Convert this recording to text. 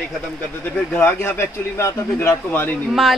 खत्म कर देते, फिर ग्राहक यहाँ पे एक्चुअली में आता, फिर ग्राहक को माल ही नहीं। माल।